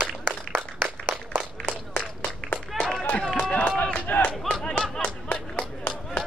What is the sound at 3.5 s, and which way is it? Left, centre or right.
Run, left.